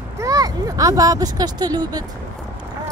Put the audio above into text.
Да, ну... А бабушка что любит?